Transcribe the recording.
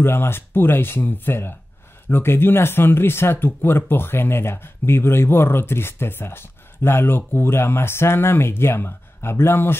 Más pura y sincera. Lo que de una sonrisa tu cuerpo genera, vibro y borro tristezas. La locura más sana me llama. Hablamos.